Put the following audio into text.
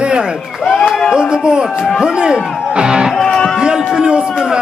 Underbart! Hörrni, hjälper ni oss med den här?